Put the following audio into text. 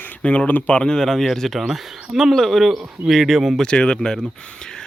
നിങ്ങളോടൊന്ന് പറഞ്ഞു തരാമെന്ന് വിചാരിച്ചിട്ടാണ്. നമ്മൾ ഒരു വീഡിയോ മുമ്പ് ചെയ്തിട്ടുണ്ടായിരുന്നു.